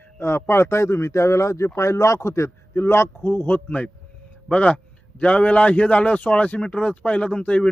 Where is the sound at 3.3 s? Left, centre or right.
Left.